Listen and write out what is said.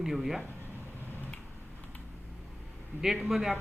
घेऊया. डेटमध्ये.